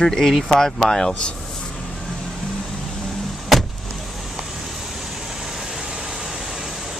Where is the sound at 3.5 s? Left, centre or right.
Centre.